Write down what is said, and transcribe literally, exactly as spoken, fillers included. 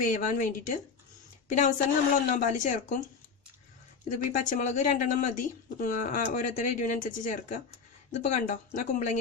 വേവാൻ വേണ്ടിയിട്ട്. പിന്നെ അവസാനം നമ്മൾ ഒന്നാം പാല് ചേർക്കും. ഇതിപ്പോൾ ഈ പച്ചമുളക് രണ്ടെണ്ണം മതി, ഓരോരുത്തരുടെ എരിവിനനുസരിച്ച് ചേർക്കുക. ഇതിപ്പോൾ കണ്ടോ, ആ കുമ്പളങ്ങ.